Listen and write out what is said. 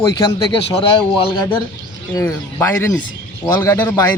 ওইখান থেকে সরায় ওয়াল গার্ডের বাইরে নিছি, ওয়াল গার্ডের বাইরে।